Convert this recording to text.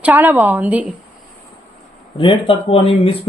చాలా బాగుంది. రేట్ తక్కువ అని మిస్.